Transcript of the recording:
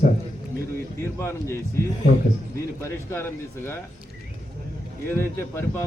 మీరు ఈ తీర్మానం చేసి దీని పరిష్కారం దిశగా ఏదైతే పరిపాలన.